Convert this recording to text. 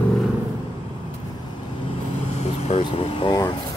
This person was born.